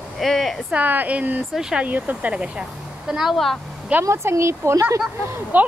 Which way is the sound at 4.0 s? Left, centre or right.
Right.